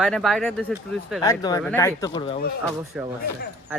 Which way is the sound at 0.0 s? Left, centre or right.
Centre.